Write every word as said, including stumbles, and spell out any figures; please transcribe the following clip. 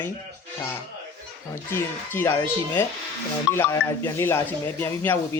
ဒါကြည့်ကြည့်တာလည်းရှိမယ်ကျွန်တော်လေ့လာပြန်လေ့လာရှိမယ်ပြန်ပြီးမျှဝေပေး။